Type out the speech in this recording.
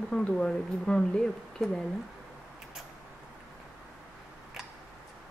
Biberon d'eau, hein, le biberon de lait, que dalle.